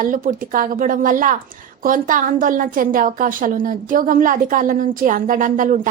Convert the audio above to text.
పనులు పూర్తి కాకపోవడం వల్ల కొంత ఆందోళన చెందే అవకాశాలు ఉన్నాయి. ఉద్యోగంలో అధికారుల నుంచి అండదండలు ఉంటాయి.